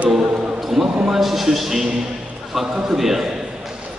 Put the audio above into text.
苫小牧市出身、八角部屋。